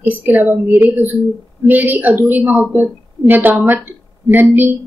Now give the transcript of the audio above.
इसके अलावा मेरे हुजूर, मेरी अधूरी मोहब्बत, नदामत, नन्ही।